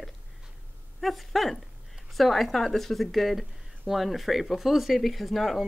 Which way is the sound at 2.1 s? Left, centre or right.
Centre.